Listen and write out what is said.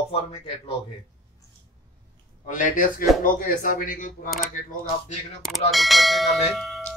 Offer में catalogue है और लेटेस्ट कैटलॉग है, ऐसा भी नहीं कोई पुराना कैटलॉग। आप देख रहे हो पूरा दुपट्टे का लेंथ।